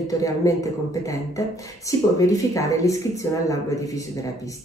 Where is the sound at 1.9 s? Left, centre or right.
Centre.